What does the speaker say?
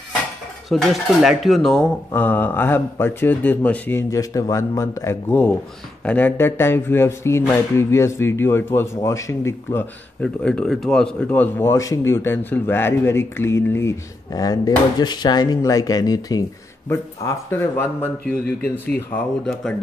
So just to let you know, I have purchased this machine just a 1 month ago, and at that time, if you have seen my previous video, it was washing the utensil very, very cleanly, and they were just shining like anything. But after a 1 month use, you can see how the condition.